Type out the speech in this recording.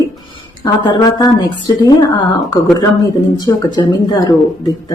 ఆ తర్వాత next day ఒక గుర్రం మీద నుంచి ఒక జమీందారు దిగుతాడు.